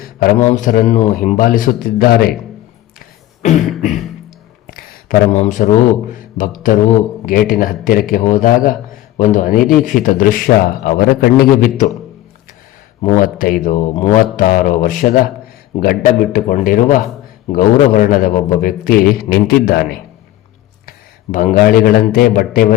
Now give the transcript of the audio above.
ಪರಮಹಂಸರನ್ನು ಹಿಂಬಾಲಿಸುತ್ತಿದ್ದಾರೆ. ಪರಮಹಂಸರು ಭಕ್ತರು ಗೇಟಿನ ಹತ್ತಿರಕ್ಕೆ ಹೋದಾಗ ಒಂದು ಅನಿರೀಕ್ಷಿತ ದೃಶ್ಯ ಅವರ ಕಣ್ಣಿಗೆ ಬಿತ್ತು. 35-36 ವರ್ಷದ ಗಡ್ಡ ಬಿಟ್ಟುಕೊಂಡಿರುವ ಗೌರವರ್ಣದ ಒಬ್ಬ ವ್ಯಕ್ತಿ ನಿಂತಿದ್ದಾನೆ. ಬಂಗಾಳಿಗಳಂತೆ ಬಟ್ಟೆ.